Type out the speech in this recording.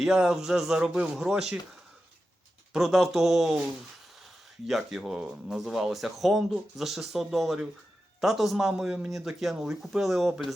Я вже заробив гроші, продав того, як його називалося, Хонду за 600 доларів. Тато з мамою мені докинули і купили Opel.